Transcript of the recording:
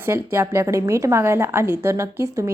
असेल, ते आपल्याकडे मीठ मागायला आली तर नक्कीच तुम्ही.